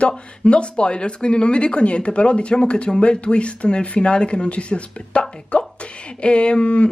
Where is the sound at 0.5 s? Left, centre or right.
Left.